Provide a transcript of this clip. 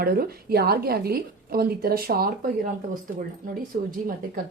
ಮಾಡೋರು ಯಾರಿಗೇ ಆಗಲಿ ಒಂದು ಈ ಥರ ಶಾರ್ಪ್ ಆಗಿರೋಂಥ ವಸ್ತುಗಳನ್ನ ನೋಡಿ, ಸೂಜಿ ಮತ್ತು.